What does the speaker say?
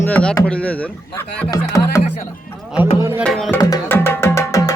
जात पडेल सर. मग काय, कशा आलाय कशाला? आलो दोन गाडी मला.